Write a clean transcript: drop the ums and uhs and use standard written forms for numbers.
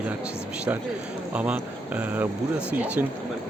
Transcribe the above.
Çizmişler. Ama burası için.